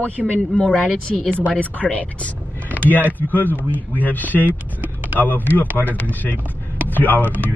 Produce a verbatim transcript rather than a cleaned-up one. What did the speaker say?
Human morality is what is correct. Yeah, it's because we, we have shaped, our view of God has been shaped through our view.